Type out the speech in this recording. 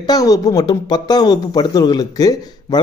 8ஆம் வகுப்பு மற்றும் 10ஆம் வகுப்பு படித்தவர்களுக்கு.